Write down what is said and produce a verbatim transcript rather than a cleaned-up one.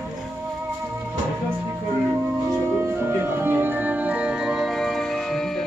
어떤 스티커를 붙여도 거기에 맞게.